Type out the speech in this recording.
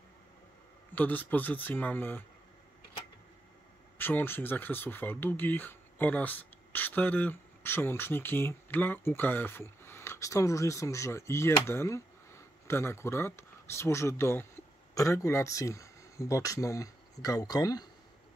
Do dyspozycji mamy przełącznik zakresu fal długich oraz 4 przełączniki dla UKF-u. Z tą różnicą, że jeden, ten akurat, służy do regulacji boczną gałką.